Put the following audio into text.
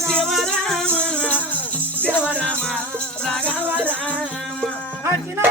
Devarama Devarama Raghava Rama.